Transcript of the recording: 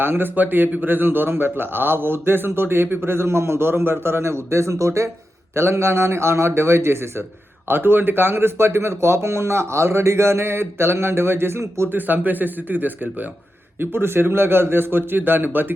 Congress party AP ప్రజలను దూరం పెట్టాల. ఆ ఉద్దేశంతో ఏపీ ప్రజలు మమ్మల్ని దూరం పెడతారనే ఉద్దేశంతో తెలంగాణని ఆనాడు డివైడ్ చేసేసారు. అటువంటి కాంగ్రెస్ పార్టీ మీద కోపంగా ఉన్న ఆల్రెడీగానే తెలంగాణ డివైడ్ చేసి పూర్తిగా చంపేసే స్థితికి తీసుకెళ్ళిపోయాం. ఇప్పుడు షర్మిల గారు తీసుకొచ్చి దాన్ని బతికి.